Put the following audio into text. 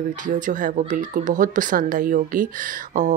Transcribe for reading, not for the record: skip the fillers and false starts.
Video जो है वो बिल्कुल बहुत पसंद आई होगी। और।